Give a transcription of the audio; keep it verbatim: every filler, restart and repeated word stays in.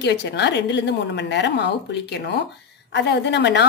வச்சிடலாம். ரெண்டுலேருந்து மூணு மணி நேரம் மாவு புளிக்கணும். அதாவது நம்ம